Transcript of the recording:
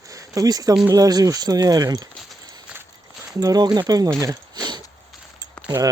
To whisky tam leży już, no nie wiem. No rok na pewno nie.